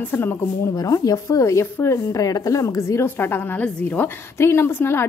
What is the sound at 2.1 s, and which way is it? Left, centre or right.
A woman's voice, left.